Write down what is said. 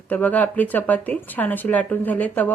तर बघा, आपली चपाती छान अशी लाटून झाली. तवा.